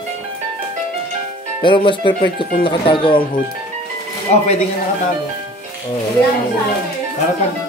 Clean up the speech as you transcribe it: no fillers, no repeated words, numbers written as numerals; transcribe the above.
Pero mas prepared ko kung nakatago ang hood. Oh, pwede nga nakatago. Oo. Para pag